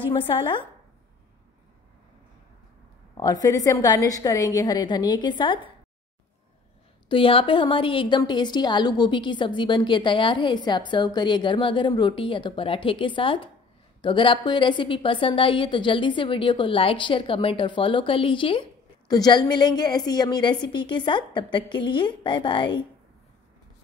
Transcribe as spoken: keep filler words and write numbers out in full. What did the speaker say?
मसाला और फिर इसे हम गार्निश करेंगे हरे धनिए के साथ। तो यहाँ पे हमारी एकदम टेस्टी आलू गोभी की सब्ज़ी बन के तैयार है। इसे आप सर्व करिए गर्मा गर्म रोटी या तो पराठे के साथ। तो अगर आपको ये रेसिपी पसंद आई है तो जल्दी से वीडियो को like, share, comment और फॉलो कर लीजिए। तो जल्द मिलेंगे ऐसी यमी रेसिपी के साथ, तब तक के लिए बाय बाय।